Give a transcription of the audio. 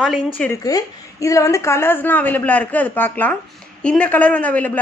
4 inch இருக்குது. இதில் வந்து கலர்ஸ்லாம் அவைலபிளாக இருக்குது, அது பார்க்கலாம். இந்த கலர் வந்து அவைலபிளாக.